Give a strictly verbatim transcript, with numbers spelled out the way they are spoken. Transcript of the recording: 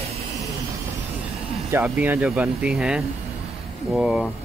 चाबियाँ जो बनती हैं वो।